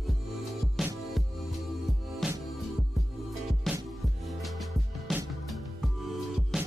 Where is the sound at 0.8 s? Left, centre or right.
Centre.